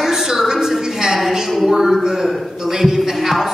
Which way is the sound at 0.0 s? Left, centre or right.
Centre.